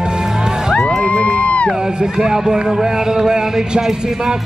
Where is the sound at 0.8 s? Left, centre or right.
Centre.